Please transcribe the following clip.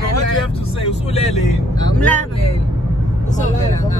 What do you have to say? Usulele yini? Mlaba. Uzovela.